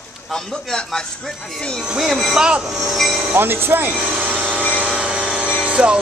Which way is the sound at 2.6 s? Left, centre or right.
Centre.